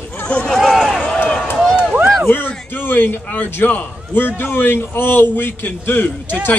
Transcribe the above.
We're doing our job. We're doing all we can do to take